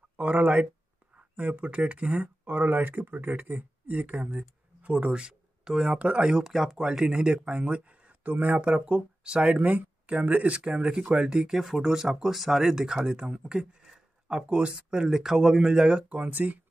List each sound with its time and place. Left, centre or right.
0.2 s speech: right
2.4 s speech: right; by 5.9 s centre
5.9 s speech: right; by 6.8 s centre
6.8 s speech: centre; by 8.6 s right
8.6 s speech: right
11.5 s speech: centre
16.2 s speech: right